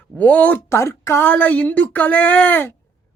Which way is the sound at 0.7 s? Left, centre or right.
Left.